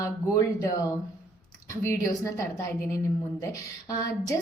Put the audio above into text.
Gold ವೀಡಿಯೋಸ್ನ ತರ್ತಾ ಇದ್ದೀನಿ ನಿಮ್ಮ ಮುಂದೆ. ಜಸ್ಟ್.